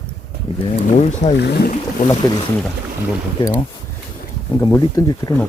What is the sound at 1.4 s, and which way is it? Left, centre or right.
Speech, left.